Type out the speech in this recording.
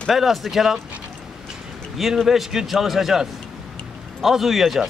Velhasılı kelam 25 gün çalışacağız. Az uyuyacağız.